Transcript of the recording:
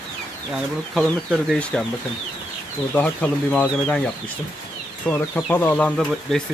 Yani bunun kalınlıkları değişken, bakın. Bunu daha kalın bir malzemeden yapmıştım. Sonra kapalı alanda.